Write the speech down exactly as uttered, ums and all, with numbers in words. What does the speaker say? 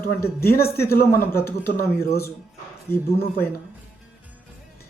దీనస్థితిలో మనం బ్రతుకుతున్నాం ఈరోజు ఈ భూమి పైన.